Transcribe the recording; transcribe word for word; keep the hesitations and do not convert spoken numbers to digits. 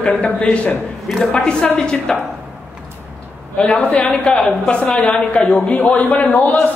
Contemplation with the Patisandhi Chitta. A Yamatha Yanika, Vipassana Yanika yogi, or even a normal.